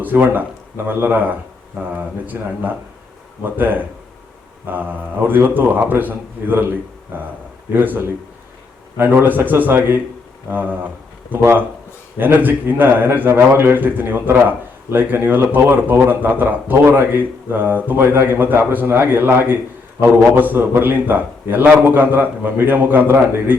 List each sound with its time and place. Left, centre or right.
0.0 s a man's voice: right